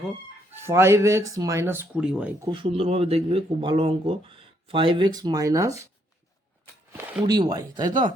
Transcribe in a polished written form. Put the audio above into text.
5x minus 20y, খুব সুন্দরভাবে দেখবে, খুব ভালো অঙ্ক। 5x minus 20y, তাই তো?